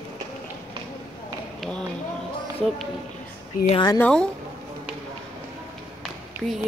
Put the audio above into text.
Wow, so piano.